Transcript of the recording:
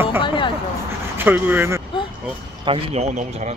너무 빨리 하죠. 결국에는 당신 영어 너무 잘한다.